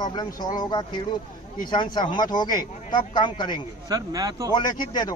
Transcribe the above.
Problem solve होगा, खेडूत किसान सहमत हो गए तब काम करेंगे। सर मैं तो वो लिखित दे दो।